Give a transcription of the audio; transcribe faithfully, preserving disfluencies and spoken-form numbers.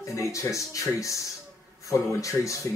N H S trace, follow and trace thing.